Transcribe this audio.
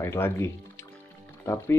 Air lagi. Tapi